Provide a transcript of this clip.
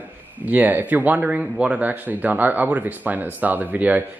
Yeah, if you're wondering what I've actually done, I would have explained at the start of the video.